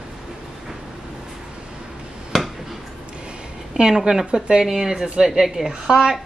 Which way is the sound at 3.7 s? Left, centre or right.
Right.